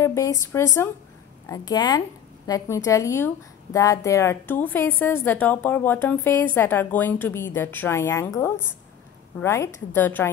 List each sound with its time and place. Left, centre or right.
0.0 s a woman's voice: centre